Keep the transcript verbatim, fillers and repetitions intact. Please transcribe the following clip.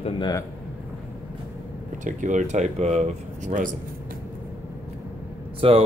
Than that particular type of resin. So.